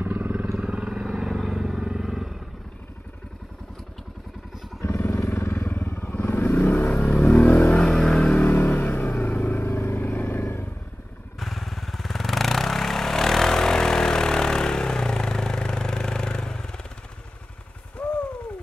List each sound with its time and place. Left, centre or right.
0.0 s vehicle: right
0.5 s vehicle: centre
1.4 s motorcycle: centre
4.7 s motorcycle: left
7.3 s vehicle: left
8.5 s vehicle: left
11.3 s vehicle: centre
18.0 s a sound: centre